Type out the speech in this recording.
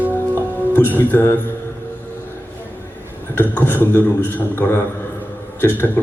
পুষ্পিতার একটা খুব সুন্দর অনুষ্ঠান করার চেষ্টা।